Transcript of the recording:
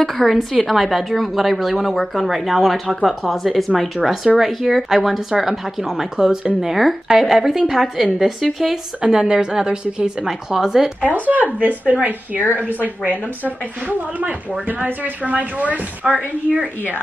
The current state of my bedroom, what I really want to work on right now when I talk about closet is my dresser right here. I want to start unpacking all my clothes in there. I have everything packed in this suitcase, and then there's another suitcase in my closet. I also have this bin right here of just like random stuff. I think a lot of my organizers for my drawers are in here. Yeah.